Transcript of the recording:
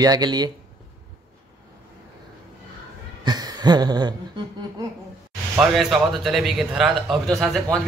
ब्याह के लिए। और गाइस पापा तो चले भी गए थराद, अभी तो साथ से पहुंच।